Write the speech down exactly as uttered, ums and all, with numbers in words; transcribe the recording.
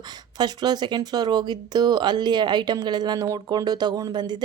First floor, second floor ಹೋಗಿದ್ದು, ಅಲ್ಲಿ ಐಟಮ್ಗಳೆಲ್ಲ ನೋಡಿಕೊಂಡು ತೊಗೊಂಡು ಬಂದಿದ್ದೆ.